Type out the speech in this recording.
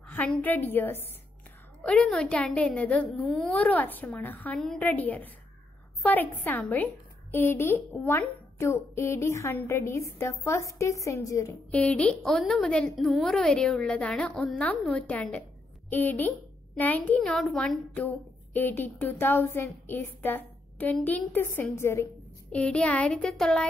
100 years. ഒരു നൂറ്റാണ്ട് എന്നത് 100 വർഷമാണ്, 100 years. For example, AD 1 to AD 100 is the first century. AD 1 മുതൽ 100 വരെയുള്ളതാണ് ഒന്നാം നൂറ്റാണ്ട്. AD 1901 to AD 2000 is the 20th century. AD 1900.